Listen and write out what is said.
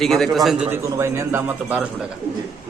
ঠিকই দেখতেছেন, যদি কোনো ভাই নেন দাম মাত্র 1200 টাকা।